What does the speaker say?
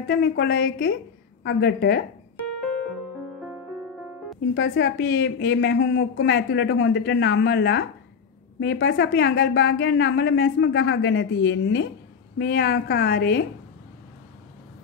මේ කොළ එකේ අගට. ඉන්පස්සේ අපි මේ මැහුම් ඔක්කොම ඇතුළට හොඳට නමලා මේ පස්සේ අපි අඟල් භාගයක් නමල මැස්ම ගහගෙන තියෙන්නේ මේ ආකාරයෙන්.